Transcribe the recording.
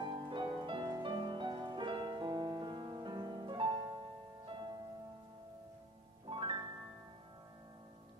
(no speech)